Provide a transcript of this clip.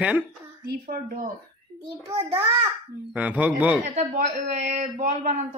Fan. D for dog. D for dog. হ্যাঁ, ভোগ ভোগ। এটা বল বানান।